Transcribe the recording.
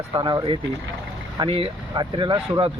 स्थानावर येतील आणि यात्रेला सुरुवात.